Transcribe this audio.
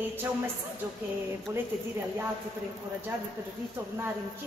C'è un messaggio che volete dire agli altri per incoraggiarli per ritornare in chiesa?